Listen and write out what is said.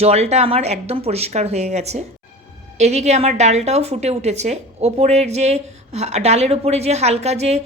জলটা আমার একদম পরিষ্কার হয়ে গেছে। এদিকে আমার ডালটাও ফুটে উঠেছে। ওপরের যে ডালের ওপরে যে হালকা যে